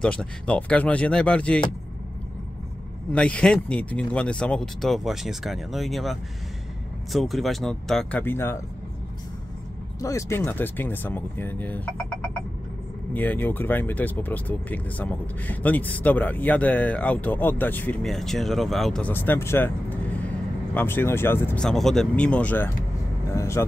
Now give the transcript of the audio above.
Widoczne. No, w każdym razie najchętniej tuningowany samochód to właśnie Scania. No i nie ma co ukrywać, no ta kabina no jest piękna, to jest piękny samochód, nie ukrywajmy, to jest po prostu piękny samochód. No nic, dobra, jadę auto oddać firmie, ciężarowe auto zastępcze. Mam przyjemność jazdy tym samochodem, mimo że żaden